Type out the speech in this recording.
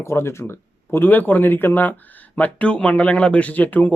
കുറഞ്ഞിട്ടുണ്ട്. പൊതുവെ കുറഞ്ഞിരിക്കുന്ന മറ്റു മണ്ഡലങ്ങളെ അപേക്ഷിച്ച് ഏറ്റവും